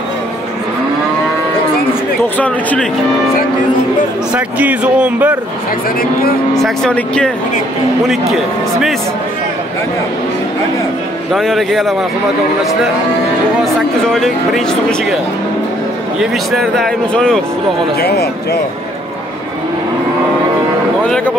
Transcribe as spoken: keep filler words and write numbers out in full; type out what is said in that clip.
to'qson uchlik sakkiz yuz o'n bir sakson ikki o'n ikki. Ismingiz? Doniyor aka mana hurmatli obunachilar, bu sakkiz oylik birinchi tug'ishiga. Yeb ichishlarida ayb nuqson yo'q, xudo xolasa. Javob, javob. Doniyor aka.